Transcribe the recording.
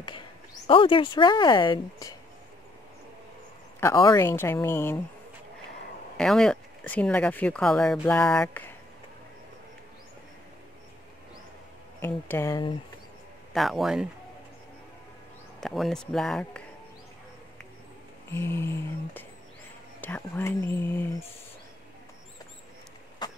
Oh, there's red. Orange, I mean. I only seen like a few color, black, and then that one. That one is black. And that one is